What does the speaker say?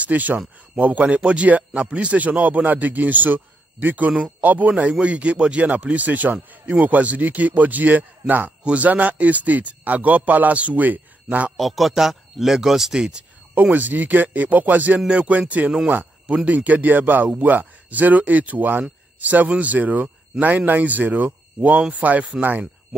Station, ma ọ bụkwa na ịkpọji ya na police station ọbụla dị gị nso. Bikonu, ọ bụrụ na ị nweghị ike ịkpọji ya na police station, ị nwekwaziri ike ịkpọjie na Hosanna Estate, Ago Palace Way na Ọkọta, Lagos State. O nweziri ike ịkpọkwazie nne ekwentị nụnwa bụ ndị nke dị ebe a ugbu a, 08170990159.